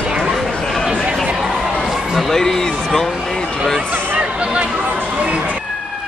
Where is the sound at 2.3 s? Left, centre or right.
Centre.